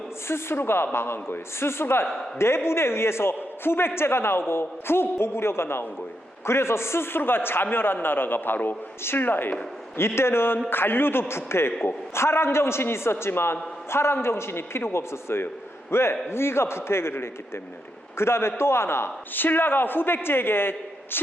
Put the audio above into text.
스스로가 망한 거예요. 스스로가 내분에 의해서 후백제가 나오고 후고구려가 나온 거예요. 그래서 스스로가 자멸한 나라가 바로 신라예요. 이때는 관료도 부패했고 화랑정신이 있었지만 화랑정신이 필요가 없었어요. 왜? 우위가 부패를 했기 때문에. 그 다음에 또 하나, 신라가 후백제에게